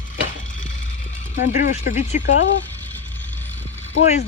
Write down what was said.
Андрюш, тобі цікаво? Поїзд.